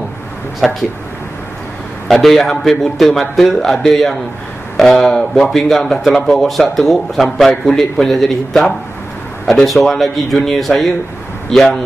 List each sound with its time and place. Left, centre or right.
0.6 s speech: centre
2.0 s speech: centre
9.5 s speech: centre